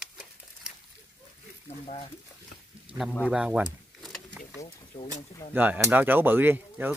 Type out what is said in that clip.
53 hoành. Rồi em đo chỗ bự đi. Chỗ.